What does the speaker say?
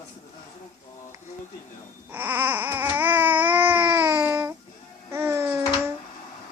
그런 것도 있네요.